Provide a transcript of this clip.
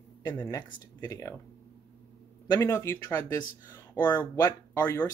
in the next video. Let me know if you've tried this or what are your